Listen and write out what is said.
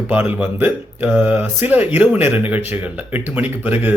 பாடல் வந்து சில இரவு நேர நிகழ்ச்சிகள்ல 8 மணிக்கு பிறகு.